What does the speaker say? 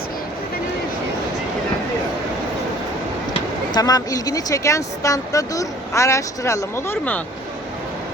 Ben öyle bir şey. Tamam, ilgini çeken standta dur, araştıralım, olur mu?